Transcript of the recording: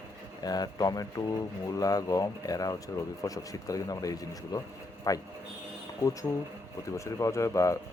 Tomato, মূলা, গম এরা হচ্ছে রবি ফসল। শীতকালে কিন্তু আমরা এই জিনিসগুলো পাই। কচু প্রতি বছরই পাওয়া যায় বা।